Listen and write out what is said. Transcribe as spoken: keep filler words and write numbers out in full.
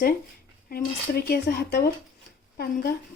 आणि मस्तपैकी असं हातावर पानगा.